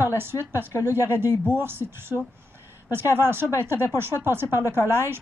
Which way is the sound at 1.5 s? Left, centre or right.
Right.